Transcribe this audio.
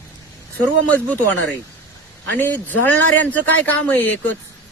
सर्व मजबूत होणार आहे. आणि जळणाऱ्यांचं काय काम आहे एकच.